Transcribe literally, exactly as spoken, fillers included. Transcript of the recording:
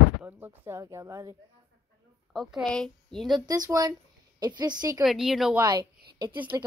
But looks like. Okay, you know this one? If it's secret, you know why. It is like a